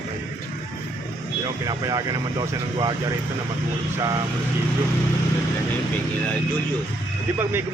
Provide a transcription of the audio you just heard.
Ayun, pinapayagan naman daw siya ng gwardiya rito na matulog sa munisipyo. Kila Julius. Di ba may